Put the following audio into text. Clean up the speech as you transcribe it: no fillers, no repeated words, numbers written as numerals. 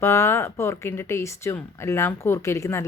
അപ്പോൾ ആ പോർക്കിന്റെ ടേസ്റ്റും എല്ലാം കൂർക്കയിലേക്ക് നല്ല.